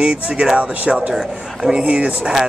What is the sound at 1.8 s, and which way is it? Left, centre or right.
Speech, right.